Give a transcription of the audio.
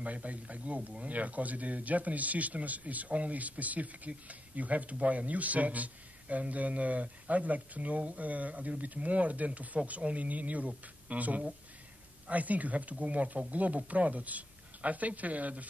By global, huh? Yeah. Because the Japanese systems is only specific. You have to buy a new set, and then I'd like to know a little bit more than to focus only in Europe. So I think you have to go more for global products. I think the